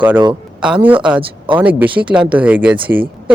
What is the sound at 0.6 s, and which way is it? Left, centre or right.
Speech, centre.